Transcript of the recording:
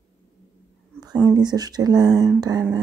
Bringe diese Stille in deine